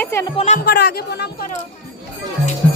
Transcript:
প্রণাম করো, আগে প্রণাম করো।